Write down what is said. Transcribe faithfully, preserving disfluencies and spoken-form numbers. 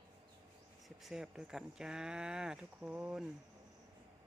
แซ่บๆด้วยกันจ้าทุกคน